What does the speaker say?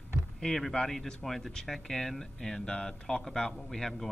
Hey everybody, just wanted to check in and talk about what we have going.